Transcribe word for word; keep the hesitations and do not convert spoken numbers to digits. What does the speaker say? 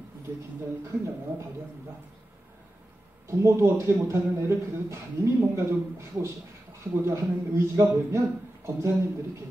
이게 굉장히 큰 영향을 발휘합니다. 부모도 어떻게 못하는 애를 그래도 담임이 뭔가 좀 하고, 하고자 하는 의지가 보이면 검사님들이 굉장히